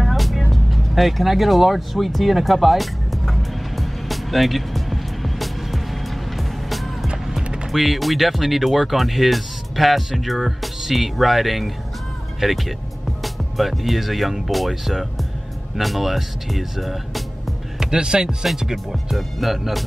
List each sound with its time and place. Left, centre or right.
0.0 s music: centre
7.1 s music: centre
7.6 s speech: centre
17.7 s speech: centre
18.9 s speech: centre